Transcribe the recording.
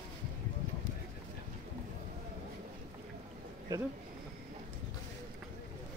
Bitte?